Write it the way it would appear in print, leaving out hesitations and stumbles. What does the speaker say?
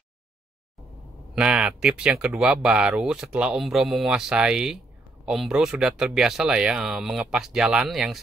Nah, tips yang kedua baru setelah Om Bro menguasai, Om Bro sudah terbiasa lah ya mengepas jalan yang